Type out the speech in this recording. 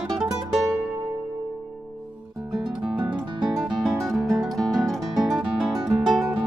(no speech)